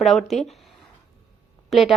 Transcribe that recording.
कापडावरती प्लेटा.